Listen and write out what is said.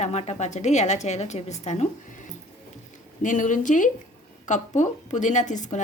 టమాటా పచ్చడి ఎలా చేయాలో చూపిస్తాను. దీని గురించి కప్పు పుదీనా తీసుకున్నాను.